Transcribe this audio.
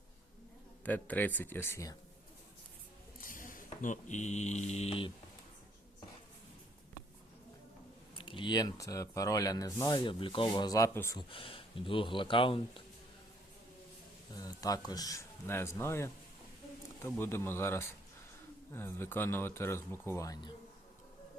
T30 SE. Ну і клієнт пароля не знає, облікового запису від Google аккаунт також не знає. То будемо зараз виконувати розблокування.